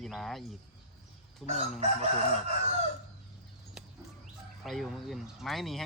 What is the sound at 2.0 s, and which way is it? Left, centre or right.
Chicken, right.